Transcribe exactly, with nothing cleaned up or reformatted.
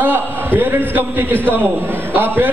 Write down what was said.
Parents కమిటీకి ఇస్తాము. ఆ.